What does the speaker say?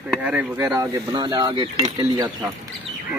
तो यार वगैरह आगे बना लिया, आगे ठेके लिया था।